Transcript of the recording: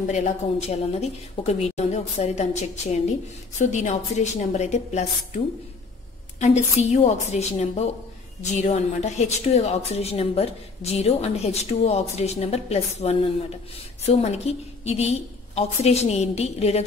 Number ఎలా count చేయాలన్నది ఒక వీడియో ఉంది, ఒకసారి దాన్ని చెక్ చేయండి. సో దీని ఆక్సిడేషన్ నెంబర్ అయితే +2 and Cu oxidation number 0 అనమాట. H2 oxidation number 0 and H2O oxidation number +1 అనమాట. సో మనకి ఇది ఆక్సిడేషన్ ఏంటి, రిడక్షన్.